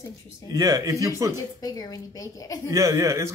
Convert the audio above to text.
Interesting. Yeah, if you put it gets bigger when you bake it. Yeah, it's.